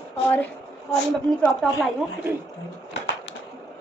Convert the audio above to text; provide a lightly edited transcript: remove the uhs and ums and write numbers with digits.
और ये मैं अपनी क्रॉप टॉप लाई हूँ।